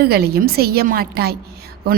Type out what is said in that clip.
தவறுகளையும் செய்ய மாட்டாய்.